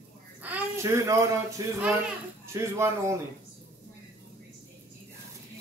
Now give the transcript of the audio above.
Choose, no, choose one. Choose one only.